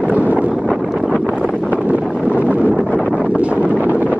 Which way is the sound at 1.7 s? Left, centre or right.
Right.